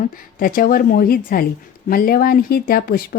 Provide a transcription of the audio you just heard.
त्याच्यावर मोहित झाली. मल्यवानही त्या पुष्प.